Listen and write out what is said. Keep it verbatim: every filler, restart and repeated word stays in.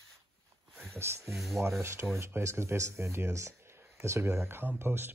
I guess the water storage place, because basically the idea is this would be like a compost.